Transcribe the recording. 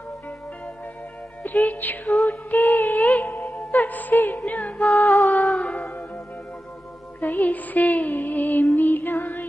रे छूटे पसीनवा कैसे मिलाई।